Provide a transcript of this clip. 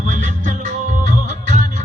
ಎಚ್ಚಲ್ವೋ.